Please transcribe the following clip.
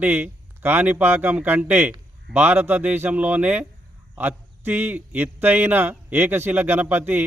కాణిపాకం కంటే భారతదేశంలోనే అతి ఎత్తైన ఏకశిల గణపతి.